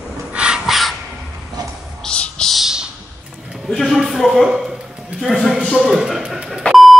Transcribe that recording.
Weet je als je moet vloggen? Je turft zonder sokken.